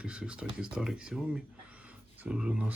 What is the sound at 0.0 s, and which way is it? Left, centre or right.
Speech, centre.